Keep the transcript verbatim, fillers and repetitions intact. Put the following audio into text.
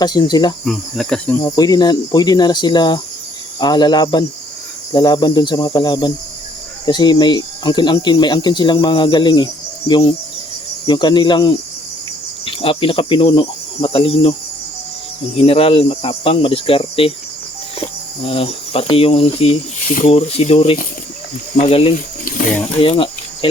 Yun sila. Hmm, lakas yun. Ah, pwede na pwede na sila ah, lalaban. Lalaban doon sa mga kalaban. Kasi may angkin-angkin, may angkin silang mga galing eh. Yung yung kanilang ah, pinakapinuno, matalino. Yung general, matapang, madiskarte. Ah, pati yung si si Gor, si Dory, magaling. Kaya nga. Kaya nga.